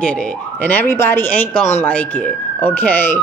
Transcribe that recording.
get it. And everybody ain't gonna like it, okay?